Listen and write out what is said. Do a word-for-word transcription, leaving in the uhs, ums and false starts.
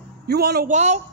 You wanna walk?